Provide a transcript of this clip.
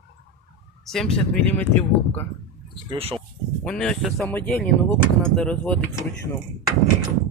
70 мм губка. Скажи, що Вони ось самодільні, але губку треба розводити вручну.